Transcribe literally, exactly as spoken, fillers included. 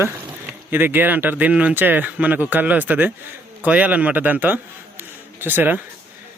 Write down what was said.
ఇది గేర్ అంటారు. దీని నుంచే మనకు కళ్ళు వస్తుంది. కొయ్యాలన్నమాట దాంతో. చూసారా?